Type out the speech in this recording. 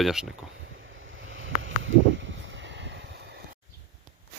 Соняшнику.